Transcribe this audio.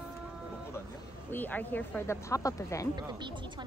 We are here for the pop-up event. The BT20.